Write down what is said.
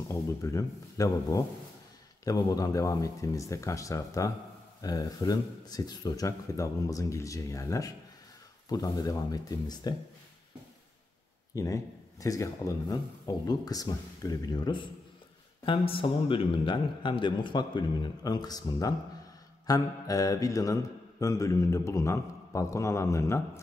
Olduğu bölüm lavabo. Lavabodan devam ettiğimizde karşı tarafta fırın, setüstü ocak ve davlumbazın geleceği yerler. Buradan da devam ettiğimizde yine tezgah alanının olduğu kısmı görebiliyoruz. Hem salon bölümünden hem de mutfak bölümünün ön kısmından hem villanın ön bölümünde bulunan balkon alanlarına.